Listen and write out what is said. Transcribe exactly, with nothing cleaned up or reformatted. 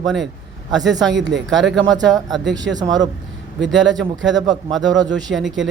बनेल असे सांगितले. कार्यक्रमाचा अध्यक्षीय समारोप विद्यालयाचे मुख्याध्यापक माधवराव जोशी यांनी केले.